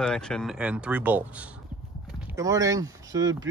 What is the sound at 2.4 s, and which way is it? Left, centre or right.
Speech, centre.